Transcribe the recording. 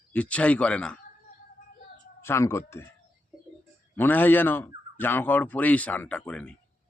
ইচ্ছাই করে না স্নান করতে, মনে হয় যেন জামা কাপড় পরেই স্নানটা করে নিই।